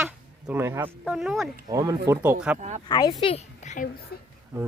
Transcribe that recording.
ตรงไหนครับ ตรงนู่น อ๋อ มันฝนตกครับ ถ่ายสิถ่ายสิ